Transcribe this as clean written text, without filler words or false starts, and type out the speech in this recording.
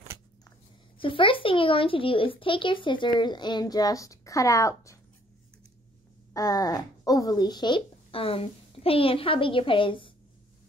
So first thing you're going to do is take your scissors and just cut out a ovally shape. Depending on how big your pet is.